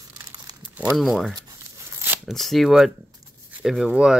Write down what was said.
One more. Let's see what, if it was.